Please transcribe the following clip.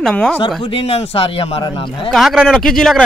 सरफुद्दीन अंसारी हमारा नाम है। कहाँ का रहने वाला, किस जिला का?